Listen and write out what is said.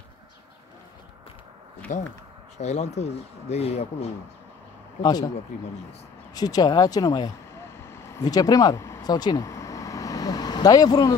Da, și aialaltă de ei acolo, tot Așa. La primărie este. Și ce? Aia cine mai e? Viceprimarul? Sau cine? Da. Dar e vreun